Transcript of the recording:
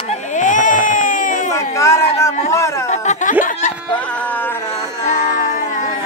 Essa cara namora!